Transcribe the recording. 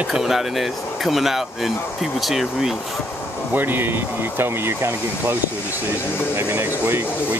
Coming out and people cheering for me. Where do you told me you're kind of getting close to a decision, maybe next week.